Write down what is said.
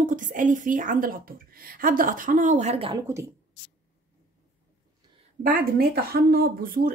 ممكن تسالي فيه عند العطار. هبدا اطحنها وهرجع لكم تاني. بعد ما طحنا بذور.